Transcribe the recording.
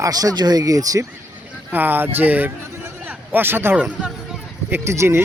আশ্চর্য হয়ে গিয়েছি যে অসাধারণ একটি জিনিস।